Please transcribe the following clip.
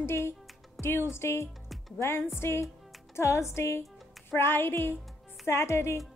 Monday, Tuesday, Wednesday, Thursday, Friday, Saturday.